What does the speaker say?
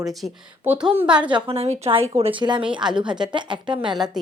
করেছি। প্রথমবার যখন আমি ট্রাই করেছিলাম এই আলু ভাজাটা একটা মেলাতে।